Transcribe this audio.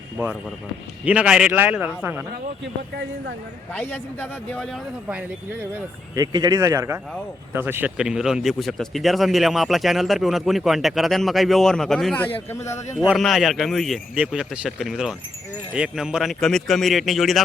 बरं बरं बरं हिनं काय रेट लायला दादा, सांगा ना. किंमत काय देईन सांगा. काही जास्त दादा, देवाला फायनल 41 वेळेस. 41,000 का? हो. तसंच शेतकरी मित्रांनो, देखू शकतास की जर समजेल मग आपला चॅनल तर पिवनात कोणी कॉन्टॅक्ट करा, त्यांना मग काही व्यवहार मग कमी होईल का? हजार कमी दादा. वरना हजार कमी होईल. देखू शकता शेतकरी मित्रांनो, एक नंबर आणि कमीत कमी रेटने जोडी.